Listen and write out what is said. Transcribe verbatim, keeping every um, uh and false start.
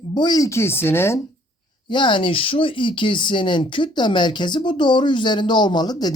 Bu ikisinin, yani şu ikisinin kütle merkezi bu doğru üzerinde olmalı dedik.